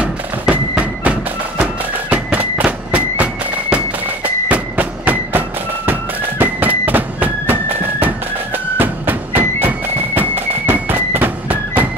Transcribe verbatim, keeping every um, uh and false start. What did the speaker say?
(no speech)